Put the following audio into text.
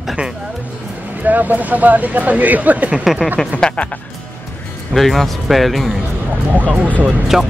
Ginagawa na sa balikatan yung iba. Galing ng spelling eh. Mocha Uson. Choc.